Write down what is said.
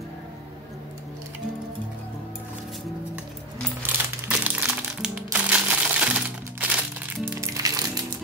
(no speech)